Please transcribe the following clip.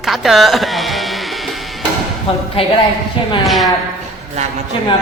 คัดเถอะ ขอใครก็ได้ช่วยมา ลากมา ช่วยมา